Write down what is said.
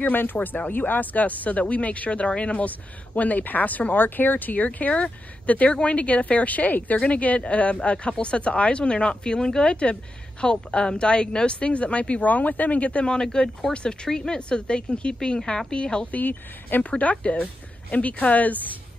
Your mentors now. You ask us so that we make sure that our animals, when they pass from our care to your care, that they're going to get a fair shake. They're going to get a couple sets of eyes when they're not feeling good to help diagnose things that might be wrong with them and get them on a good course of treatment so that they can keep being happy, healthy, and productive. And because